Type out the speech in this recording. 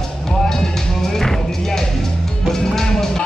20 хвилин о 9. Починаємо.